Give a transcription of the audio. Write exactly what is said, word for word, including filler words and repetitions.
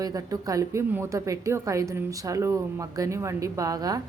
కలిపి మూత పెట్టి ఒక ఐదు నిమిషాలు మగ్గనివ్వండి బాగా.